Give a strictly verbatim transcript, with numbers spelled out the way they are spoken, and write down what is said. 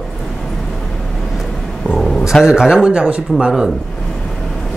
어, 사실 가장 먼저 하고 싶은 말은